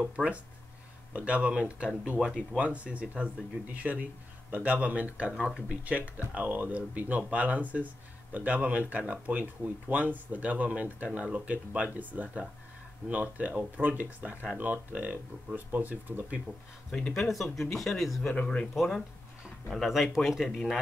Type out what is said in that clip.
Oppressed. The government can do what it wants since it has the judiciary. The government cannot be checked or there will be no balances. The government can appoint who it wants. The government can allocate budgets that are not, or projects that are not responsive to the people. So independence of judiciary is very, very important. And as I pointed in